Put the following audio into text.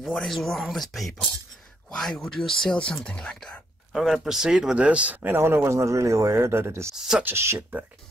What is wrong with people? Why would you sell something like that? I'm going to proceed with this. I mean, owner was not really aware that it is such a shitbag.